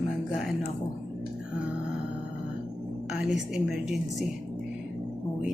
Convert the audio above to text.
Mag ano ako, alis emergency. Uwi.